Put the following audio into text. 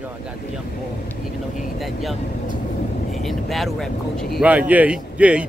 I got the young boy, even though he ain't that young in the battle rap culture. Right, yeah, he